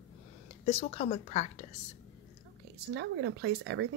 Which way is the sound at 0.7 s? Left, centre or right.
Left.